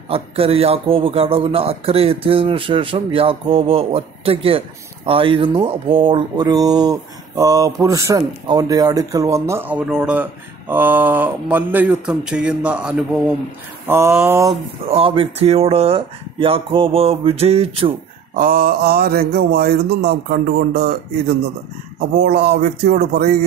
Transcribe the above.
അക്കരെ യാക്കോബ് കടവിന് അക്കരെ എത്തിയതിനു ശേഷം യാക്കോബ് ഒറ്റയ്ക്ക് ആയിരുന്നു. അപ്പോൾ ഒരു പുരുഷൻ അവന്റെ അടുക്കൽ വന്ന് അവനോട് മല്ലയുദ്ധം ചെയ്യുന്ന അനുഭവം, ആ വ്യക്തിയോട് യാക്കോബ് വിജയിച്ചു. ആ രംഗമായിരുന്നു നാം കണ്ടുകൊണ്ട് ഇരുന്നത്. അപ്പോൾ ആ വ്യക്തിയോട് പറയുക.